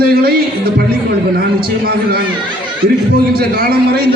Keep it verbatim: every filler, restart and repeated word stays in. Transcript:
குழந்தைகளை இந்த பள்ளிக்கு அனுப்ப நான் நிச்சயமாக நான் இருக்க போகின்ற காலம் வரை இந்த.